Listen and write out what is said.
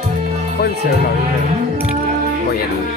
คนเสือหลอยเลย บ่เห็น